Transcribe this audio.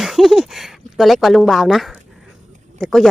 ตัวเล็กกว่าลุงบ่าวนะ แต่ก็ใหญ่